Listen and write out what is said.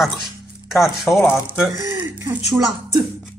Caccia o latte. Cacciolatte.